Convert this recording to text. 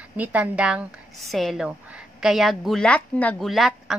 ni Tandang Selo. Kaya gulat na gulat ang